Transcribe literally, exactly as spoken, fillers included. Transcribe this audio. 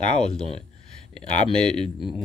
I was doing. I made.